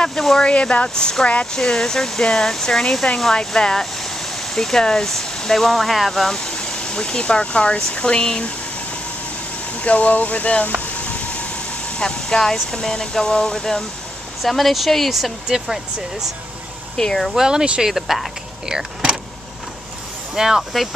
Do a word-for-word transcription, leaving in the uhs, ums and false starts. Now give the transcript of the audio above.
Have to worry about scratches or dents or anything like that because they won't have them. We keep our cars clean, go over them, have guys come in and go over them. So I'm gonna show you some differences here. Well, let me show you the back here. Now, they